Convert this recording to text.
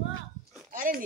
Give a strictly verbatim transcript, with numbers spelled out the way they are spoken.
अरे।